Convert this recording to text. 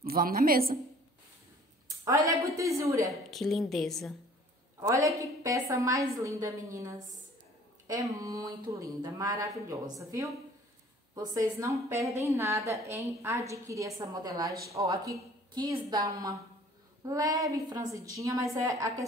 Vamos na mesa. Olha a gutizura. Que lindeza. Olha que peça mais linda, meninas. É muito linda, maravilhosa, viu? Vocês não perdem nada em adquirir essa modelagem. Ó, aqui quis dar uma leve franzidinha, mas é a questão.